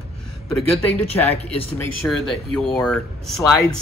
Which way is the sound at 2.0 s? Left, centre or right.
Centre.